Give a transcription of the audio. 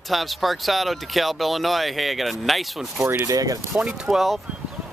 Tom Sparks Auto, DeKalb, Illinois. Hey, I got a nice one for you today. I got a 2012